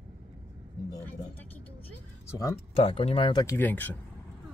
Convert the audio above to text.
Dobra. Taki duży? Słucham? Tak, oni mają taki większy.